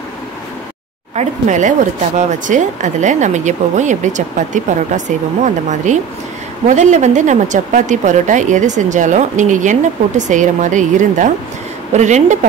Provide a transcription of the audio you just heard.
அடுப்பு மேலே ஒரு தவா வச்சு அதில் நம்ம எப்போவும் எப்படி சப்பாத்தி பரோட்டா செய்வோமோ அந்த மாதிரி முதல்ல வந்து நம்ம சப்பாத்தி பரோட்டா எது செஞ்சாலும் நீங்கள் எண்ணெய் போட்டு செய்கிற மாதிரி இருந்தால் ஒரு 2